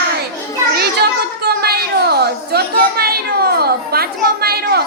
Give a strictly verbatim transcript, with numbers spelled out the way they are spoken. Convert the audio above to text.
ત્રીજો કૂદકો માર્યો, ચોથો માર્યો, પાંચમો માર્યો.